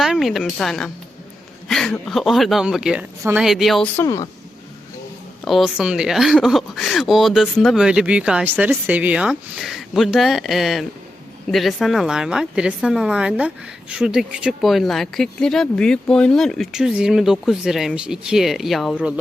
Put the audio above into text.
İster miydin bir tane? Oradan bakıyor. Sana hediye olsun mu? Olsun diyor. O odasında böyle büyük ağaçları seviyor. Burada dresenalar var. Dresenalarda şurada küçük boylular 40 lira, büyük boylular 329 liraymış. İki yavrulu.